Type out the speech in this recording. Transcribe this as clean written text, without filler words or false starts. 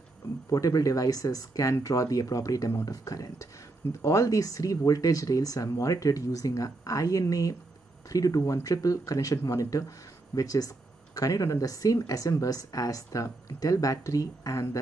Portable devices can draw the appropriate amount of current. All these three voltage rails are monitored using a INA 3221 triple current shunt monitor, which is connected on the same SMBus as the Dell battery and the